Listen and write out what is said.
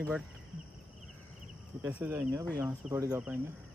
But तो कैसे जाएंगे अभी, यहाँ से थोड़ी जा पाएंगे।